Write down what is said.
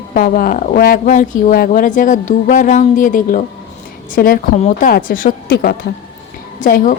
বাবা, ও একবার কি, ও একবারের জায়গায় দুবার রাউন্ড দিয়ে দেখলো। ছেলের ক্ষমতা আছে সত্যি কথা। যাই হোক।